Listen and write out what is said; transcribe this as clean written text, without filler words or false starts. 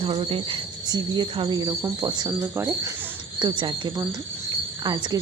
ধরনের চিবিয়ে খাবে এরকম পছন্দ করে। তো যাকে বন্ধু, আজকের।